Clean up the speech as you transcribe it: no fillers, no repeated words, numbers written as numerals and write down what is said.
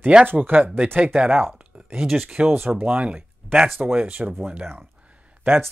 Theatrical cut, they take that out. He just kills her blindly. That's the way it should have went down. That's